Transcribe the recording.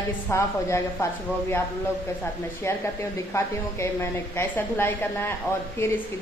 साफ़ हो जाएगा फर्श, वो भी आप लोग के साथ मैं शेयर करती हूँ, दिखाती हूँ कि मैंने कैसे धुलाई करना है और फिर इसकी।